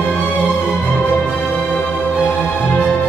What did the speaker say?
(no speech)